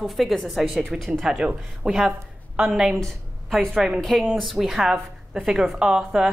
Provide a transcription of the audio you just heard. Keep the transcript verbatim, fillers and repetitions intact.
Figures associated with Tintagel. We have unnamed post-Roman kings, we have the figure of Arthur.